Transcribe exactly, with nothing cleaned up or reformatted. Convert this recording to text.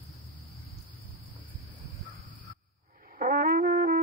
(no speech)